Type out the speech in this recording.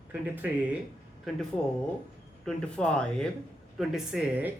23, 24, 25, 26.